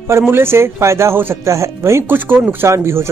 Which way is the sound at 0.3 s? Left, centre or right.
Right.